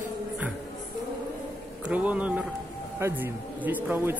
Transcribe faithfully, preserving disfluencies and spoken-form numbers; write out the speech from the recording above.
Крыло номер один. Здесь проводится.